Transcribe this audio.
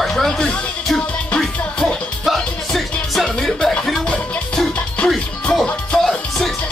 Round 3, 2, 3, 4, 5, 6, 7. Lead it back. Hit it away. 2, 3, 4, 5, 6.